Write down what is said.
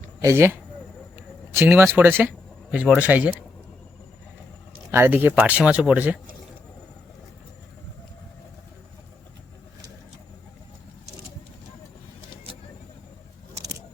এই যে চিংড়ি মাছ পড়েছে বেশ বড় সাইজের, আর এদিকে পার্শে মাছও পড়েছে।